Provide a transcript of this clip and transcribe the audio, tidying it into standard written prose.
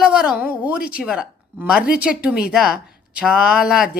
పోలవరం ఊరి చివర మర్రి చెట్టు మీద చాలా.